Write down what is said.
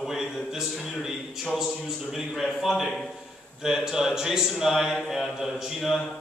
Way that this community chose to use their mini grant funding, that Jason and I and Gina